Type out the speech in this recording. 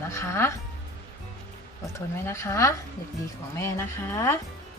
นะคะ อดทนไว้นะคะ เด็กดีของแม่นะคะ